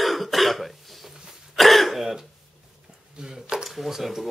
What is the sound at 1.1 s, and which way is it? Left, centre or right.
Throat clearing, centre.